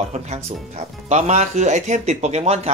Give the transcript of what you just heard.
ค่อนข้างสูงครับ ต่อมาคือไอเทมติดโปเกมอนครับ